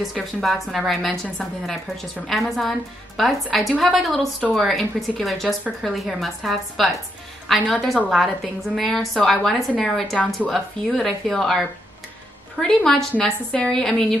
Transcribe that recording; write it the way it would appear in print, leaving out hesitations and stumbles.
Description box whenever I mention something that I purchased from Amazon, but I do have like a little store in particular just for curly hair must-haves, but I know that there's a lot of things in there, so I wanted to narrow it down to a few that I feel are pretty much necessary. I mean, you